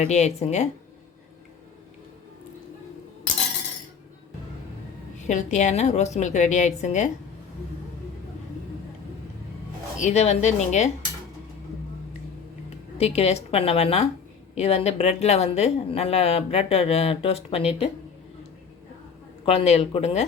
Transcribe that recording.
Ready ஆயிடுச்சுங்க. ஹெல்த்தியான rose milk ready ஆயிடுச்சுங்க. இதை வந்து நீங்கள் தூக்கி வேஸ்ட் பண்ண வேணாம். இது வந்து ப்ரெட்டில் வந்து நல்லா ப்ரெட்டை டோஸ்ட் பண்ணிவிட்டு குழந்தைகளுக்கு கொடுங்க.